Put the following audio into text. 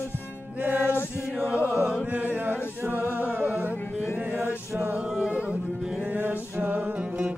Ne yaşıyor, ne yaşar, ne yaşar, ne yaşar.